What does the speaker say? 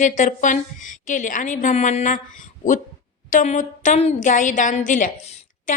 तर्पण केले आणि ब्राह्मणांना उत्तमोत्तम गायी दान दिल्या.